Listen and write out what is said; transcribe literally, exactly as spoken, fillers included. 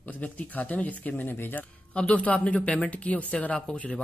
उस व्यक्ति खाते में जिसके मैंने भेजा। अब दोस्तों आपने जो पेमेंट की है उससे अगर आपको कुछ रिवार्ड।